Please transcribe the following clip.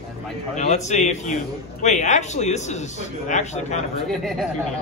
Now let's see if you... Wait, actually, this is actually kind of broken.